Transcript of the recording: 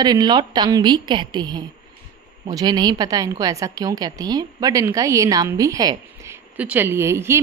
In law टंग भी कहते हैं। मुझे नहीं पता इनको ऐसा क्यों कहते हैं, बट इनका ये नाम भी है। तो चलिए, ये।